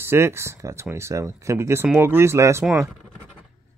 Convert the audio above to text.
6, got 27. Can we get some more grease? Last one.